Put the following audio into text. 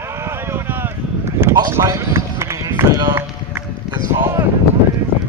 Ausgleich für den Hünfelder SV.